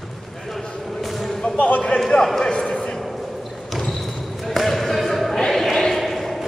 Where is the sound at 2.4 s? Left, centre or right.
Centre.